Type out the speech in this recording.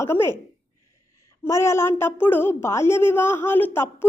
భాగమే. మరి అలాంటప్పుడు బాల్య వివాహాలు తప్పు.